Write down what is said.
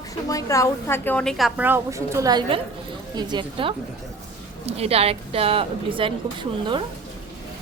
সময় ক্রাউড থাকে অনেক, আপনারা অবশ্যই চলে আসবেন। এই যে একটা, এটা আরেকটা ডিজাইন খুব সুন্দর।